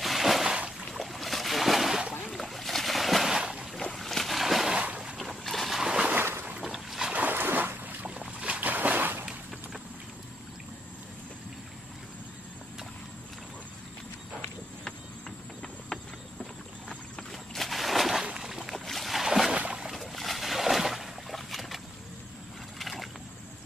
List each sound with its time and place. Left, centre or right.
0.0 s a sound: centre
0.9 s boat: centre
2.2 s boat: centre
3.7 s boat: centre
4.7 s boat: centre
5.1 s boat: centre
5.8 s a sound: centre
6.6 s boat: centre
7.3 s a sound: right
8.0 s boat: right
14.9 s horse: centre
17.3 s a sound: centre
18.4 s boat: centre